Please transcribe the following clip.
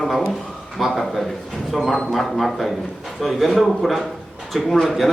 ನಾವು ಮಾತಾಡ್ತಾ ಇದ್ದೀವಿ. ಸೊ ಮಾಡ್ತಾ ಇದ್ದೀವಿ. ಸೊ ಇವೆಲ್ಲವೂ ಕೂಡ ಚಿಕ್ಕಮಗಳೂರಿನ ಜನ.